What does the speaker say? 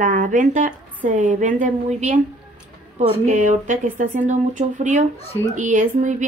La venta se vende muy bien porque ahorita que está haciendo mucho frío, y es muy bien.